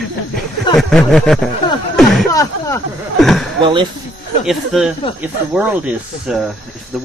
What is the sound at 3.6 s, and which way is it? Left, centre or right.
Speech, centre.